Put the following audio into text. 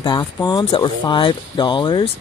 Bath bombs that were $5.